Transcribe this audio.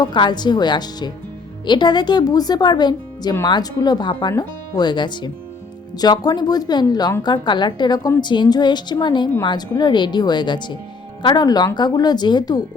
কালচে হয়ে আসছে। এটা দেখে বুঝতে পারবেন যে মাছগুলো ভাপানো হয়ে গেছে। যখনই বুঝবেন লঙ্কার কালারটা এরকম চেঞ্জ হয়ে এসছে, মানে মাছগুলো রেডি হয়ে গেছে। কারণ লঙ্কাগুলো যেহেতু